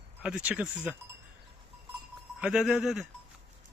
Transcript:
Hadi çıkın siz de. Hadi hadi hadi hadi.